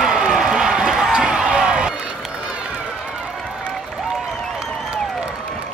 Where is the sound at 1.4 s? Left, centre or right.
Centre.